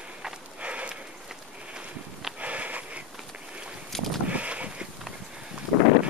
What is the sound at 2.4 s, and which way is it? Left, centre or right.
Sniff, right.